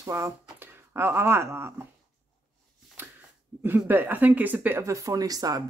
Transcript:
Well. I like that. But I think it's a bit of a funny side.